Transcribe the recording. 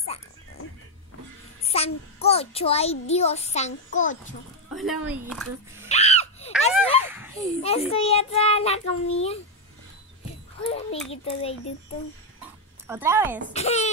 Sancocho, ay Dios, sancocho. Hola, amiguitos. Esto ya toda la comida. Hola, amiguitos de YouTube. ¿Otra vez?